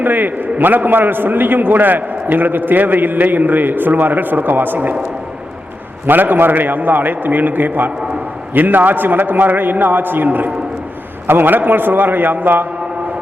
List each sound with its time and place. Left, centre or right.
0.0 s a man's voice: right
6.1 s a man's voice: right